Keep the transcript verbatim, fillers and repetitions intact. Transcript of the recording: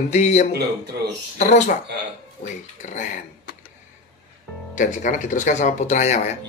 Berhenti ya? Belum, terus. Terus, Pak. Uh. Wih, keren. Dan sekarang diteruskan sama putranya, Pak, ya?